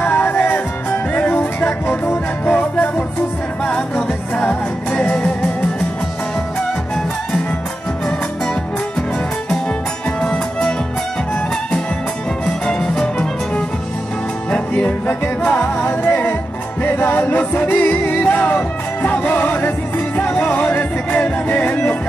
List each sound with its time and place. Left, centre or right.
0.0 s music: left
10.2 s music: centre
12.4 s music: centre; by 21.9 s left